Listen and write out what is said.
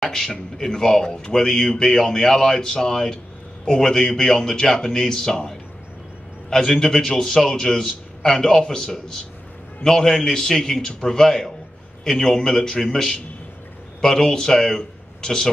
Action involved, whether you be on the Allied side or whether you be on the Japanese side, as individual soldiers and officers, not only seeking to prevail in your military mission, but also to survive.